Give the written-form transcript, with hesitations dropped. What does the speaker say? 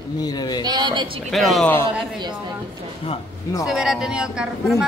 Mire, ve. Pero de chiquita Pero no. Se hubiera tenido carro.